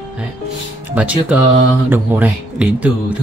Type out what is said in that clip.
Đấy. Và chiếc đồng hồ này đến từ thương